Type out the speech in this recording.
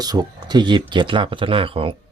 ศุกร์ที่ 27 ลาวพัฒนาของ